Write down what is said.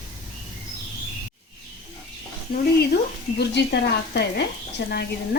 ನೋಡಿ, ಇದು ಬುರ್ಜಿ ಥರ ಆಗ್ತಾ ಇದೆ. ಚೆನ್ನಾಗಿ ಇದನ್ನು.